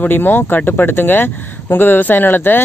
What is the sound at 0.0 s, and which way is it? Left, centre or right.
Speech, left.